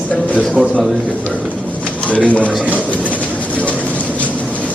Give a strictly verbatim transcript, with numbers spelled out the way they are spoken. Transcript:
ఎస్కోట్ నాదే చెప్పాడు, ధైర్యంగా ఉన్నాడు.